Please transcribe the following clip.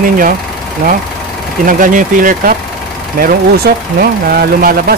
Ninyo, no? Tinanggal nyo yung filler cap, merong usok, no, na lumalabas.